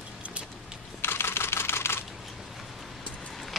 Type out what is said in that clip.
(no speech)